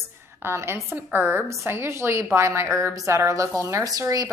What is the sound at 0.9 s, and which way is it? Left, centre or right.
A woman's voice, right.